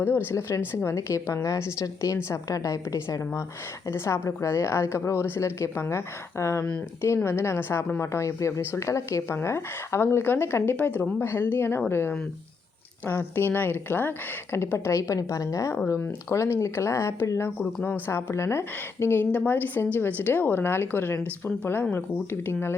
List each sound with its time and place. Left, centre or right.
0.3 s speech: left
0.9 s speech: left
3.9 s speech: left
16.0 s speech: left
17.6 s speech: centre
18.1 s a woman's voice: left